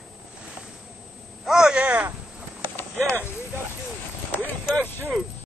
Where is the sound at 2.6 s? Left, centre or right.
Left.